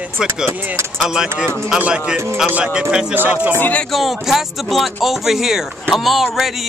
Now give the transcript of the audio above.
Quicker. I like it, I like it, I like it. Pass it up. See, they gon' pass the blunt over here. I'm already.